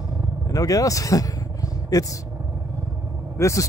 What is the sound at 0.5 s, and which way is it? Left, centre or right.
Vehicle, left.